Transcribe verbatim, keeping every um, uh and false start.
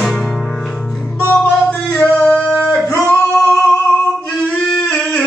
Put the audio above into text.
Babadiye.